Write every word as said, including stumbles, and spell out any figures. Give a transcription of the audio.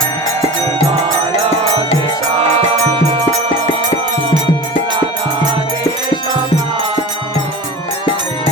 Jugal Kishore Radha Krishna.